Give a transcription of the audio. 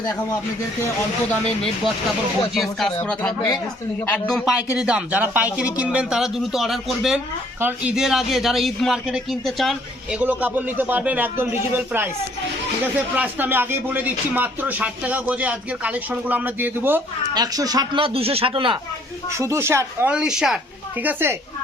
দেখাবো আপনাদেরকে অল্প দামে নেট গজ কাপড়, গর্জিয়াস কাজ করা থাকবে, একদম পাইকারি দাম। যারা পাইকারি কিনবেন তারা দ্রুত অর্ডার করবেন, কারণ ঈদের আগে যারা ঈদ মার্কেটে কিনতে চান এগুলো কাপড় নিতে পারবেন একদম রিজনেবল প্রাইস। ঠিক আছে, প্রাইসটা আমি আগেই বলে দিচ্ছি, মাত্র 60 টাকা গজে আজকের কালেকশনগুলো আমরা দিয়ে দেবো। 160 না, 260 না, শুধু 60, অনলি 60। ঠিক আছে।